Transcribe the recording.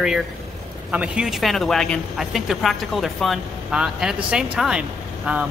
I'm a huge fan of the wagon. I think they're practical, they're fun, and at the same time,